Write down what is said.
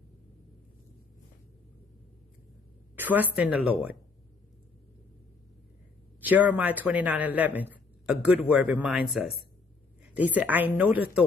Trust in the Lord. Jeremiah 29:11, a good word reminds us. They said, I know the thought.